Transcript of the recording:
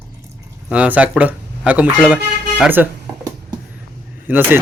ಹಾಂ, ಸಾಕು ಬಿಡು, ಹಾಕೋ ಮುಚ್ಚಳ ಬಾ, ಆಡ್ಸು ಇನ್ನೊಂದು.